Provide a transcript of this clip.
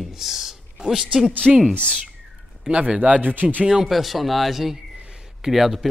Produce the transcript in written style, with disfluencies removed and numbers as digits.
Os Tintins, na verdade, o Tintim é um personagem criado